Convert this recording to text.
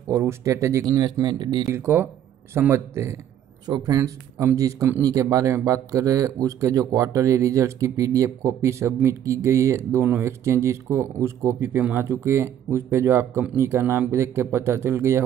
और उस strategic investment deal को समझते हैं। सो फ्रेंड्स, हम जिस कंपनी के बारे में बात कर रहे हैं उसके जो क्वार्टरली रिजल्ट्स की PDF copy submit की गई है दोनों एक्सचेंजेस को, उस कॉपी पे हम आ चुके हैं। उस पे जो आप कंपनी का नाम देख के पता चल गया।